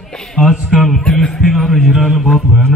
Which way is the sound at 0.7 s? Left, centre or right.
Centre.